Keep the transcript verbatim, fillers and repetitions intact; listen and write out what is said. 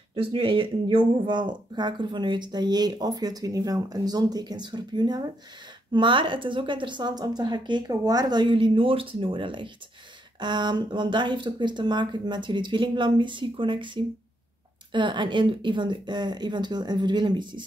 Dus nu in jouw geval ga ik ervan uit dat jij of je tweelingvlam een zonteken schorpioen hebben. Maar het is ook interessant om te gaan kijken waar dat jullie noordnode ligt. Um, want dat heeft ook weer te maken met jullie tweelingvlam-missie-connectie. Uh, en in, even, uh, eventueel individuele missies.